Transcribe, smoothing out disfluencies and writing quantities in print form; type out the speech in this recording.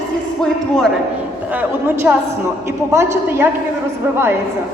Всі свої твори одночасно і побачити, як він розвивається.